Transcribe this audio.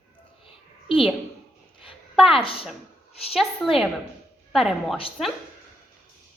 І першим щасливим переможцем.